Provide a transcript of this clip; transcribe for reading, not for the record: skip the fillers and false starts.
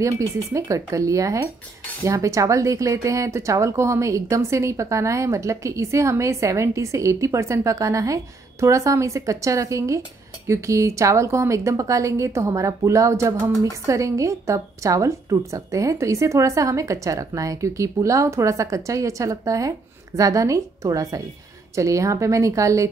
Medium pieces में cut कर लिया है। यहाँ पे चावल देख लेते हैं। तो चावल को हमें एकदम से नहीं पकाना है, मतलब कि इसे हमें 70 से 80% पकाना है। थोड़ा सा हम इसे कच्चा रखेंगे, क्योंकि चावल को हम एकदम पका लेंगे तो हमारा पुलाव जब हम मिक्स करेंगे तब चावल टूट सकते हैं। तो इसे थोड़ा सा हमें कच्चा रखना है, क्योंकि पुलाव थोड़ा सा कच्चा ही अच्छा लगता है, ज़्यादा नहीं, थोड़ा सा ही। चलिए यहाँ पे मैं निकाल लेती।